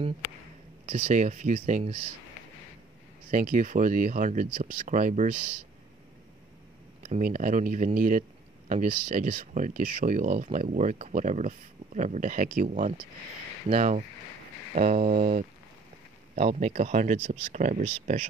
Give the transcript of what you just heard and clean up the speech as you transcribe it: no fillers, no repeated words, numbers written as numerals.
To say a few things. Thank you for the 100 subscribers. I mean, I don't even need it. I just wanted to show you all of my work, whatever the heck you want. Now, I'll make 100 subscribers special.